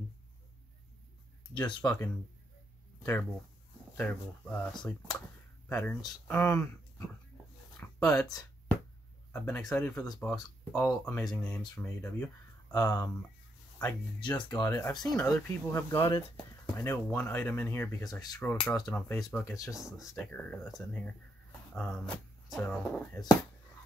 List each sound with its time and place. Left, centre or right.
1.8 s speech: centre
3.0 s a sound: centre
3.9 s speech: centre
7.7 s a sound: centre
9.3 s speech: centre
19.7 s speech: centre